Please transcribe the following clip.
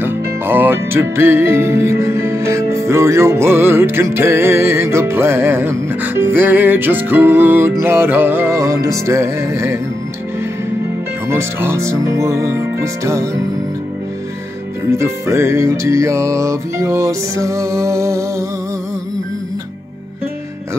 Ought to be. Though your word contained the plan, they just could not understand. Your most awesome work was done through the frailty of your Son.